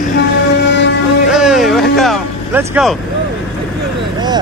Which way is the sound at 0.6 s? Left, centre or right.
Left.